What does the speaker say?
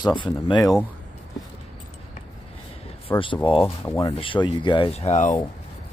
Stuff in the mail. First of all, I wanted to show you guys how